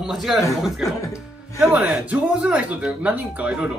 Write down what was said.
間違いないと思うんですけど、やっぱね、上手な人って何人かいろいろ。